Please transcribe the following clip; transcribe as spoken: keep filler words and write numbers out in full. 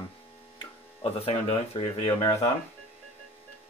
Of the thing I'm doing, three video marathon.